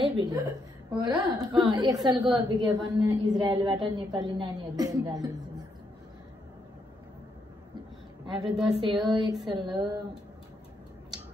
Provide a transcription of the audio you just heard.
Video. हो र? एक्सलको विज्ञापन इजरायलबाट नेपाली नानीहरूले हालिदिन्छ। हाम्रो दसैँ हो, एक्सेल हो।